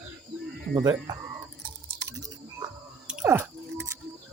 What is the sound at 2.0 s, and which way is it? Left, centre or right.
Chewing, centre.